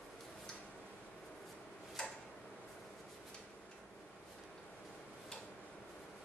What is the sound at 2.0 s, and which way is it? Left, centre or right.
Tick-tock, centre.